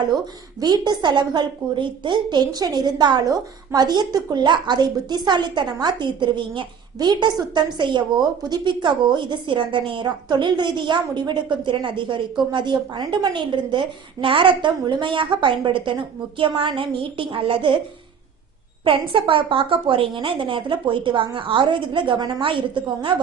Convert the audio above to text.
வீட்டு செலவுகள் குறித்து டென்ஷன் இருந்தாலும் மதியத்துக்குள்ள அதை புத்திசாலித்தனமா தீர்த்துருவீங்க. வீட்டை சுத்தம் செய்யவோ புதுப்பிக்கவோ இது சிறந்த நேரம். தொழில் ரீதியா முடிவெடுக்கும் திறன் அதிகரிக்கும். மதியம் 12 மணியிலிருந்து நேரத்தை முழுமையாக பயன்படுத்தணும். முக்கியமான மீட்டிங் அல்லது ஃப்ரெண்ட்ஸை பார்க்க போறீங்கன்னா இந்த நேரத்தில் போயிட்டு வாங்க. ஆரோக்கியத்தில் கவனமாக இருத்துக்கோங்க.